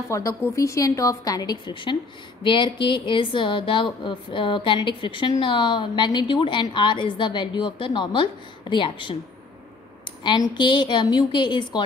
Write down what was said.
For the coefficient of kinetic friction, where K is the kinetic friction magnitude and R is the value of the normal reaction, and K mu K is called.